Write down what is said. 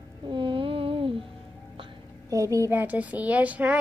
Baby, better see you shine.